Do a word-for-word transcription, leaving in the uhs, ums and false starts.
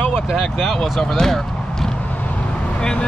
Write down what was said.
Know what the heck that was over there. And